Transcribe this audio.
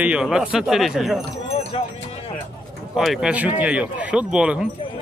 Aí, ó, lá de Santa Terezinha. Olha aí, com essa juntinha aí, ó. Show de bola, viu?